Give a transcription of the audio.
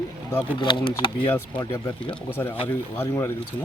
దాపూర్ గ్రామం నుంచి BRS party అభ్యర్థిగా ఒకసారి వారిని కూడా అడిగి తెలుసుకుందాం.